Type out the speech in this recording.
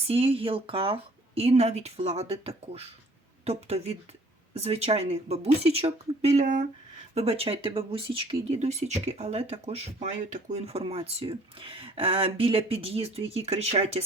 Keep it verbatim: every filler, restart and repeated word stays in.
Всіх гілках і навіть влади також. Тобто від звичайних бабусічок біля, вибачайте, бабусічки і дідусічки, але також маю таку інформацію. Е, Біля під'їзду, які кричать.